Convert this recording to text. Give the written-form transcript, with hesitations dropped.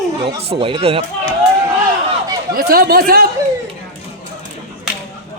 ยกสวยเหลือเกินครับ เบอร์เซิร์ฟเบอร์เซิร์ฟ.